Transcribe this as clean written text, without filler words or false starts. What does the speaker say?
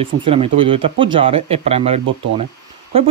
Il funzionamento, voi dovete appoggiare e premere il bottone. Come